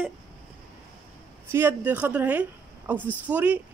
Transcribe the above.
في يد خضرا اهي أو فوسفوري.